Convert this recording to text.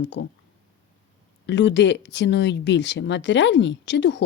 Люди цінують більше матеріальні чи духовні?